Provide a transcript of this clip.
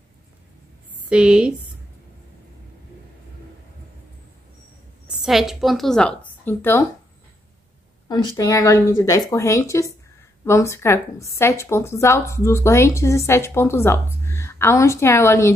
6, 7 pontos altos. Então, onde tem a argolinha de 10 correntes, vamos ficar com 7 pontos altos, duas correntes e 7 pontos altos. Aonde tem a argolinha